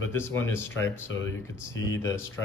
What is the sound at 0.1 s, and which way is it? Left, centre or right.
Speech, centre.